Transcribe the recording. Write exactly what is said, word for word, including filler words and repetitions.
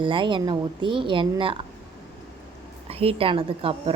எண்ணெய் ஊற்றி எண்ணெய் ஹீட் ஆனதுக்கப்புறம்.